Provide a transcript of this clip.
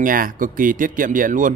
Nhà cực kỳ tiết kiệm điện luôn.